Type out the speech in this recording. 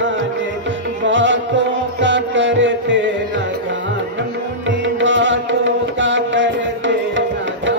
बातों का करते न ध्यान मुनि, बातों का करते न।